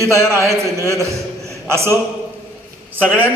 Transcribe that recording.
तयार आहेच निवेदन. असो, सगळ्यांनी.